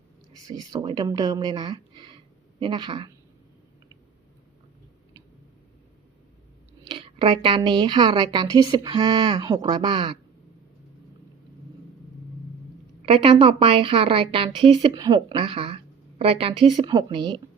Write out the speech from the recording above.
สีสวยเดิมๆเลยนะ นี่นะคะ รายการนี้ค่ะ รายการที่15 600 บาท รายการต่อไปค่ะ รายการที่16นะคะ รายการที่16นี้